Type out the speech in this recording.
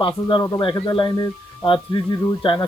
5000 অথবা 1000 লাইনের 3G রুই চায়না।